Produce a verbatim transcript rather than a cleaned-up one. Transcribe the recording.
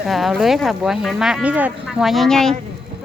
ก็เอาเลยค่ะ บัวหิมะมีแต่หัวใหญ่ๆ